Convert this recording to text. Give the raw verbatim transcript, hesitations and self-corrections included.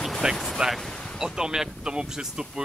Textech o tom, jak k tomu přistupuju.